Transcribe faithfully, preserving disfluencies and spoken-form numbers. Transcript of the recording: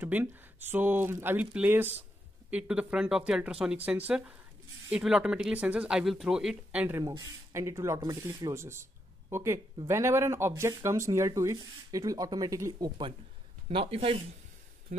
Bin. So I will place it to the front of the ultrasonic sensor. It will automatically senses. I will throw it and remove, and it will automatically closes. Okay, whenever an object comes near to it, it will automatically open. Now if I